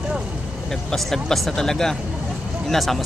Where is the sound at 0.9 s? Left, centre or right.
Centre.